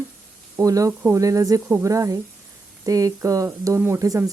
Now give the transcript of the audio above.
ओलं खोवलेलं जे खोबरं आहे ते एक 2 मोठे चमचे.